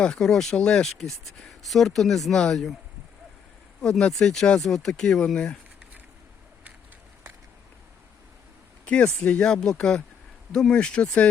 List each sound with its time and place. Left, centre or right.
0.0 s speech: centre
0.5 s speech: centre
0.9 s speech: centre
3.8 s speech: centre
8.8 s speech: left